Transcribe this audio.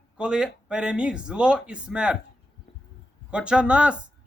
Коли переміг зло і смерть. Хоча нас